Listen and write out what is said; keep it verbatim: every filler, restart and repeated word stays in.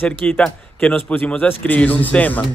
Cerquita que nos pusimos a escribir un tema.